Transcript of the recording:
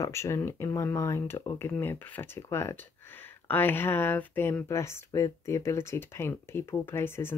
In my mind or giving me a prophetic word. I have been blessed with the ability to paint people, places and